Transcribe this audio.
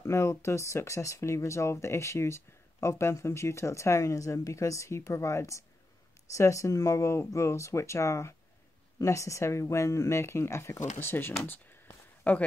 Mill does successfully resolve the issues of Bentham's utilitarianism because he provides certain moral rules which are necessary when making ethical decisions. Okay,